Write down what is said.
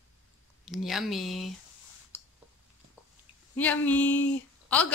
Yummy. Yummy. All